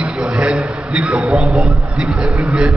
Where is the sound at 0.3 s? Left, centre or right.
Centre.